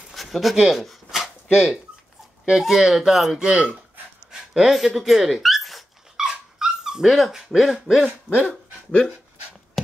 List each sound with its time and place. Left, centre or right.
0.1 s dog: centre
1.5 s speech: centre
4.3 s dog: centre
6.2 s dog: centre
7.1 s speech: centre
8.5 s speech: centre